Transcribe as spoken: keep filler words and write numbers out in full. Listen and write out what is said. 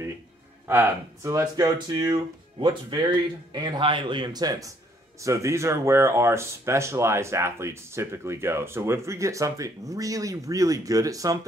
Um, so let's go to what's varied and highly intense. So these are where our specialized athletes typically go. So if we get something really, really good at something,